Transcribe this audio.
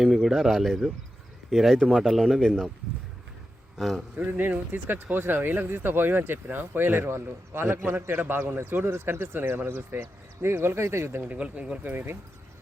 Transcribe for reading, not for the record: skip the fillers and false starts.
ఏమి కూడా రాలేదు. ఈ రైతు మాటల్లోనే విందాం. ఇప్పుడు నేను తీసుకొచ్చి పోసిన, వీళ్ళకి తీస్తే పోయమని చెప్పిన పోయలేరు వాళ్ళు. వాళ్ళకి మనకు తేడా బాగున్నది. చూడు, కనిపిస్తుంది కదా మనకు చూస్తే. నీకు గొలక అయితే చూద్దాం, గొలక మీరు.